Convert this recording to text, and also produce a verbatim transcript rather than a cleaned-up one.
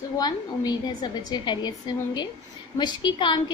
One. उम्मीद है सब बच्चे खैरियत से होंगे। मश्की काम के।